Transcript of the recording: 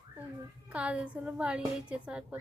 কাজে ছিল, বাড়ি এসেছে 4-5।